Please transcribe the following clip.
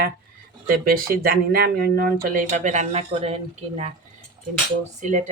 তে বেশি জানি না আমি অন্য অঞ্চলে এইভাবে রান্না করেন কি না, কিন্তু সিলেটে।